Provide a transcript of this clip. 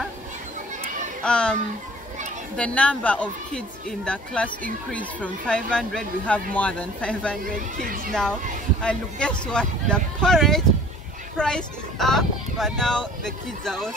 The number of kids in the class increased from 500. We have more than 500 kids now. And guess what? The porridge price is up, but now the kids are also